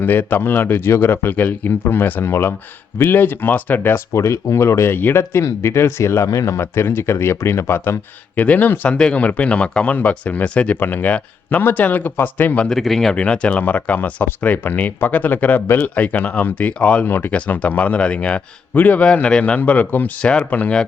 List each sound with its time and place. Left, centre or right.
0.0 s speech: left
4.1 s speech: left
12.6 s speech: centre
13.1 s speech: centre